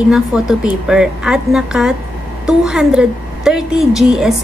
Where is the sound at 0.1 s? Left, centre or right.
Centre.